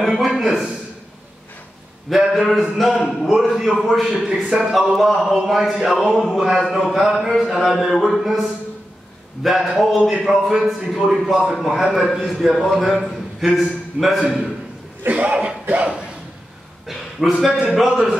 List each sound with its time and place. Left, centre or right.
0.0 s a sound: centre
0.4 s a man's voice: centre
2.0 s a man's voice: centre
15.0 s speech: right
16.8 s a sound: centre
17.5 s a man's voice: centre
17.7 s a man's voice: centre